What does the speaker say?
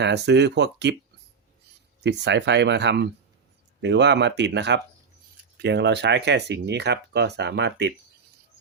หาซื้อพวกกิ๊บ ติดสายไฟมาทำ หรือว่ามาติดนะครับ เพียงเราใช้แค่สิ่งนี้ครับ ก็สามารถติด